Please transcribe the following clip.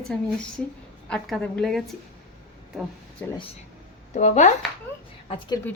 আমি এসেছি, আটকাতে ভুলে গেছি, তো চলে এসছি। তো বাবা, আজকের ভিডিও।